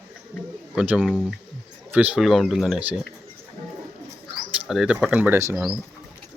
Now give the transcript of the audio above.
కొంచెం పీస్ఫుల్గా ఉంటుందనేసి అదైతే పక్కన పడేస్తున్నాను.